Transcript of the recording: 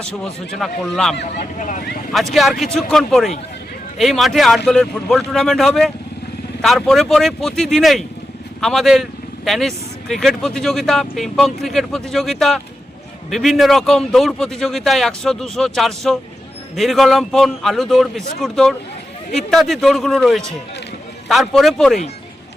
শুভ সূচনা করলাম। আজকে আর কিছুক্ষণ পরেই এই মাঠে 8 দলের ফুটবল টুর্নামেন্ট হবে। তারপরে পরে প্রতিদিনেই আমাদের টেনিস ক্রিকেট প্রতিযোগিতা, পিংপং ক্রিকেট প্রতিযোগিতা, বিভিন্ন রকম দৌড় প্রতিযোগিতায় 100, 200, 400, দীর্ঘলম্ফন, আলু দৌড়, বিস্কুট দৌড় ইত্যাদি দৌড়গুলো রয়েছে। তারপরে পরেই